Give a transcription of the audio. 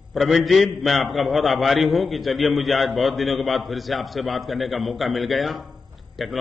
प्रवीण जी, मैं आपका बहुत आभारी हूं कि चलिए मुझे आज बहुत दिनों के बाद फिर से आपसे बात करने का मौका मिल गया।